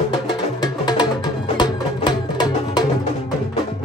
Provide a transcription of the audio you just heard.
(no speech)